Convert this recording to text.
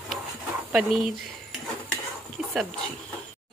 पनीर की सब्जी।